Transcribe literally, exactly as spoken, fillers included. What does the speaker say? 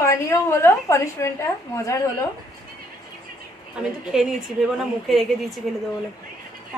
ফানিও হলো, পানিশমেন্টটা মজার হলো। আমি তো খেয়ে নিয়েছি, ভেবো না মুখে রেখে দিয়েছি ফেলে দেবো বলে।